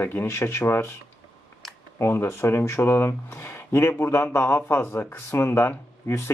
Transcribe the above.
Geniş açı var. Onu da söylemiş olalım. Yine buradan daha fazla kısmından 108.